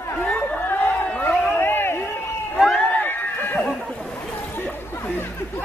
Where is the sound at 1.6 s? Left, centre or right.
Left.